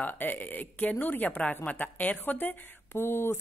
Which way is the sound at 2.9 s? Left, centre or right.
Left.